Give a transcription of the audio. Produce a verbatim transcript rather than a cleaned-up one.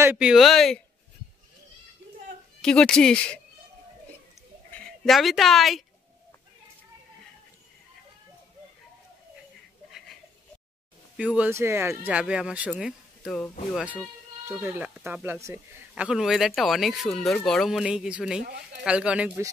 ওই পিউ, ওই কি করছিস? যাবি তাই? পিউ বলছে যাবে আমার সঙ্গে, তো পিউ আসুক, চোখে তাপ লাগছে। এখন ওয়েদারটা অনেক সুন্দর, গরমও নেই, কিছু নেই। কালকে অনেক বৃষ্টি।